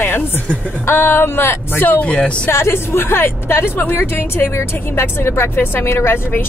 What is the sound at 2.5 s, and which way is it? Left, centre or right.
Speech, left.